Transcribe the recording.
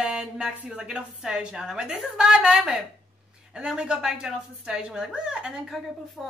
And Maxie was like, get off the stage now. And I went, this is my moment. And then we got back down off the stage and we're like, ah! And then Coco performed.